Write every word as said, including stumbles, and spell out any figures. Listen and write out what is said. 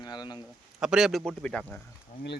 அப்புறம் அப்படி போட்டு போயிட்டாங்க. அவங்களுக்கு.